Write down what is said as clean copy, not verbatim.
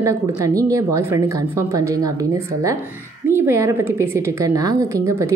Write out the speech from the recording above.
கொடுத்தா நீங்கள் boy friend confirm பண்ணுறீங்க அப்படின்னு சொல்ல, நீ இப்போ யாரை பற்றி பேசிகிட்டு இருக்க, நாங்கள் கிங்கை பற்றி.